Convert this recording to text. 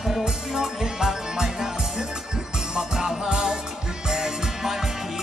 รู้น้องเห็นบ้างไหมนะ มะพร้าวหาวที่แก่ที่มันที่